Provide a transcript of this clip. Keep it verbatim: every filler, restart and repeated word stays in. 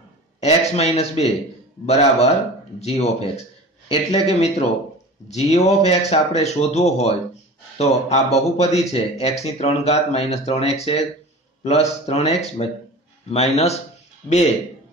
X minus બે બરાબર g of x. એટલે કે મિત્રો, g of x આપણે શોધવો હોય તો આ બહુપદી છે, એક્સની ત્રણ ઘાત માઇનસ ત્રણ એક્સ પ્લસ ત્રણ એક્સ માઇનસ બે.